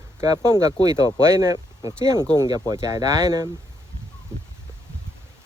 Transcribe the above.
ก็ผมก็คุยต่อไปนะ เสียงคงจะพอใช้ได้นะ